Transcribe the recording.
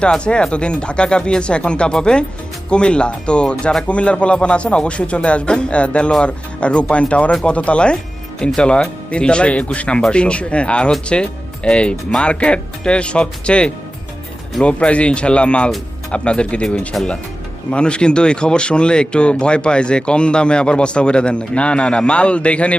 আছে, এতদিন ঢাকা কাঁপিয়েছে, এখন কাঁপাবে কুমিল্লা। তো যারা কুমিল্লার পোলাপান আছেন অবশ্যই চলে আসবেন দেলোয়ার রূপায়ণ টাওয়ারের কত তলায়? তিনতলায়। তিনতলায়। 321 নাম্বার। 300, হ্যাঁ। আর হচ্ছে এই মার্কেটের সবচেয়ে লো প্রাইসে ইনশাল্লাহ মাল আপনাদেরকে দেবো ইনশাল্লাহ। মানুষ কিন্তু এই খবর শুনলে একটু ভয় পায় যে কম দামে আবার বস্তা ভরে দেন নাকি? না না না, মাল দেখে।